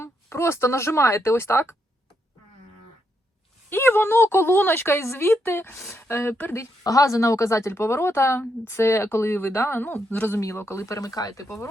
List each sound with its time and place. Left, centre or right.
0.0 s speech: left
3.7 s speech: left
6.8 s speech: left